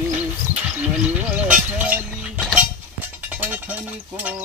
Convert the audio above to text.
मनी ओळखली पैठणी को.